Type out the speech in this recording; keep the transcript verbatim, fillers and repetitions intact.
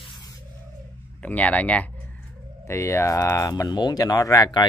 Trong nhà đây nha. Thì à, mình muốn cho nó ra cây.